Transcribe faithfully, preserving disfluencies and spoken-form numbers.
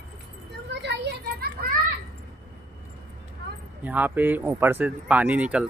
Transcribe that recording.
यहाँ पे ऊपर से पानी निकल।